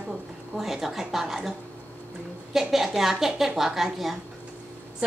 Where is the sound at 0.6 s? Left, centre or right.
Centre.